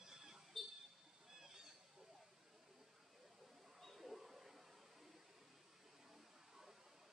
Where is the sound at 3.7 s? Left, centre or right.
Centre.